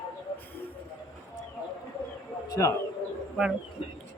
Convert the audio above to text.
Xa. Bueno.